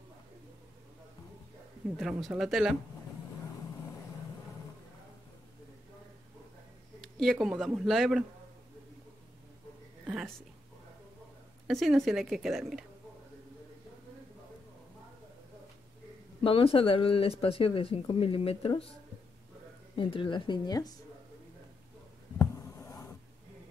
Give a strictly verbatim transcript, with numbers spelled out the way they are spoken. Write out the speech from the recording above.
Entramos a la tela y acomodamos la hebra. Así. Así nos tiene que quedar, mira. Vamos a darle el espacio de cinco milímetros entre las líneas.